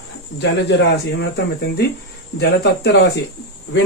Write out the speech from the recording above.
ජලජ රාශිය. එහෙම නැත්නම් මෙතනදී ජල තත්ත්ව රාශිය.